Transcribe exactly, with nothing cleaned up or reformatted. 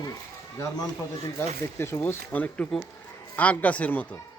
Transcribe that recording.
German প্রজাতির গাছ, দেখতে সবুজ, অনেকটুকু আখ গাছের মতো।